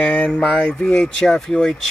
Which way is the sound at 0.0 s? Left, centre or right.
Left.